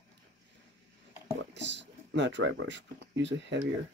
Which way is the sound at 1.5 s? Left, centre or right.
Right.